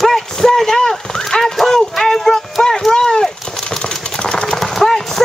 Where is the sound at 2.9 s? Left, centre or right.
Left.